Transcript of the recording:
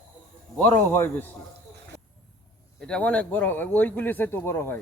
বড় হয় বেশি, এটা অনেক বড় হয়, ওইগুলি চাইতে বড় হয়।